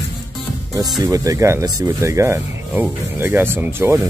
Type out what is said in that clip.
Let's see what they got. Let's see what they got. Oh, they got some Jordans.